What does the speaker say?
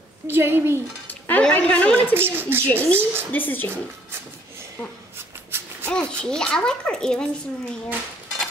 Jamie. I kind of want it to be Jamie. This is Jamie. I like her earrings in her hair.